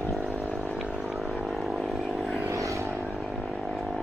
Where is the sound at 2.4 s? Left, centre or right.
Right.